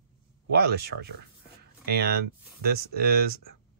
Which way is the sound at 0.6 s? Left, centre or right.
Right.